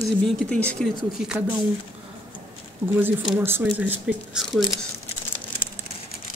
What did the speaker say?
E bem aqui tem escrito aqui cada um algumas informações a respeito das coisas.